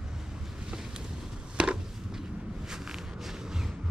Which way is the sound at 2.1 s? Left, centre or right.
Centre.